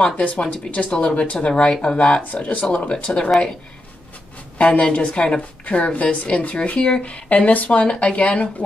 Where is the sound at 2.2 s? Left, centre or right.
Left.